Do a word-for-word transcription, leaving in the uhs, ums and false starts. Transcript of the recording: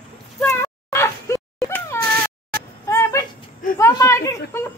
ए, बैठ। मार के।